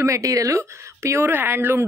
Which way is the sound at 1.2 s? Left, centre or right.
Right.